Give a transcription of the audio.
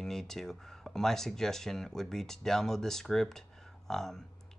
Need to. My suggestion would be to download the script.